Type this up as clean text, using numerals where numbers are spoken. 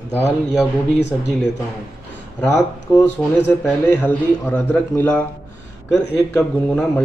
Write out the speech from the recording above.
दाल या गोभी की सब्जी लेता हूँ। रात को सोने से पहले हल्दी और अदरक मिला कर एक कप गुनगुना।